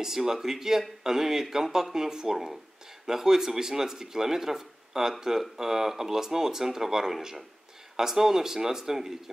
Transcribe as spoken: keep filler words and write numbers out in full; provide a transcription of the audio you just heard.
Села к реке, оно имеет компактную форму. Находится в восемнадцати километрах от э, областного центра Воронежа. Основано в семнадцатом веке.